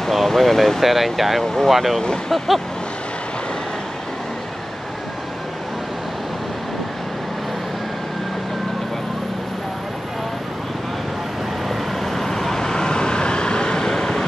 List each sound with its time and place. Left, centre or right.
0.1 s speech: centre
1.4 s speech: centre
1.7 s speech: centre
11.7 s vehicle: centre